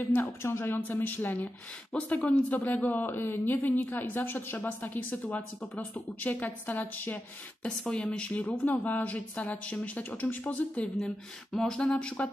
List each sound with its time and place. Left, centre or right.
0.0 s speech: left
7.6 s speech: centre
11.5 s a sound: centre